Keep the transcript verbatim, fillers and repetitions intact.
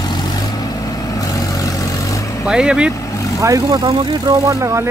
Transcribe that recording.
भाई अभी भाई को बताऊंगा कि ड्रॉ बार लगा ले।